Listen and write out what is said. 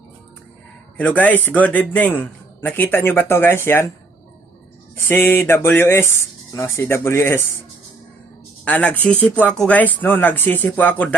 Hello guys, good evening. Nakita nyo ba to guys yan? CWS, no, CWS. Nagsisi po ako guys, no, nagsisi po ako.